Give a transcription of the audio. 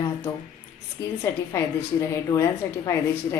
राहतो. स्किनसाठी फायदेशीर आहे, डोळ्यांसाठी फायदेशीर आहे.